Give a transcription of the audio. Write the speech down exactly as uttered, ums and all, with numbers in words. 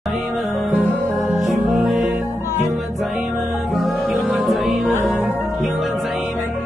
Diamond, Juliet, you're my diamond, you're my diamond, you're my diamond.